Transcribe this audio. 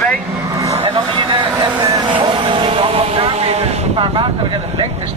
En dan hier het volgende dan, want daar weer een paar waterrennen lengtes.